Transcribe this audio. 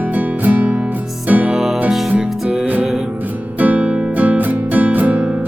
Sana aşıktım.